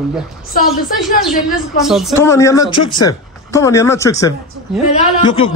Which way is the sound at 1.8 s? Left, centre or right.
Centre.